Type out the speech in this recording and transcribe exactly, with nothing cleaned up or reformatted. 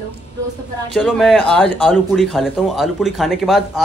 रोज तो पराठे। चलो मैं आज आलू पूड़ी खा लेता हूँ। आलू पूड़ी खाने के बाद।